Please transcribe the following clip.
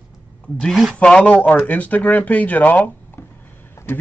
Do you follow our Instagram page at all? If